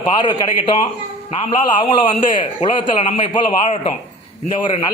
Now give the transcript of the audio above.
பார்வை கிடைக்கட்டும், நாமளால் அவங்கள வந்து உலகத்தில் நம்மை போல் வாழட்டும். இந்த ஒரு நல்ல.